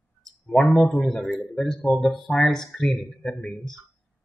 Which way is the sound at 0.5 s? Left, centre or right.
Centre.